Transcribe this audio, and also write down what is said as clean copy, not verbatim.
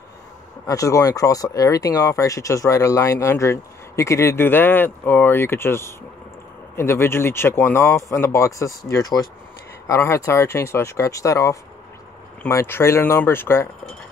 I just go and cross everything off. I actually just write a line under it. You could either do that, or you could just individually check one off in the boxes, your choice. I don't have tire chain, so I scratched that off. My trailer number, scratch.